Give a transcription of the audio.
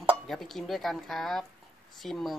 เดี๋ยวไปกินด้วยกันครับ ซิมเมือง